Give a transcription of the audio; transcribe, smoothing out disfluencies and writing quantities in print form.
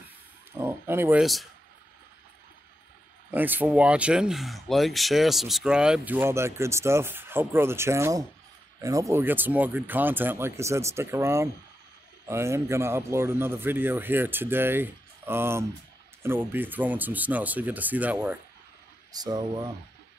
Well, anyways, thanks for watching. Like, share, subscribe, do all that good stuff. Help grow the channel. And hopefully we'll get some more good content. Like I said, stick around. I am going to upload another video here today, and it will be throwing some snow, so you get to see that work. So,